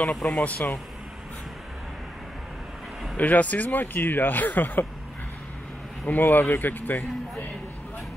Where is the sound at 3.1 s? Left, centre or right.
Left.